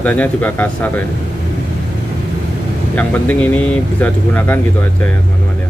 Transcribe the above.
Katanya juga kasar ya. Yang penting ini bisa digunakan gitu aja ya teman-teman ya.